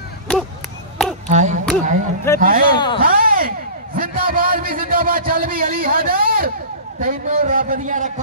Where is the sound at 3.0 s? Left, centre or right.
Right.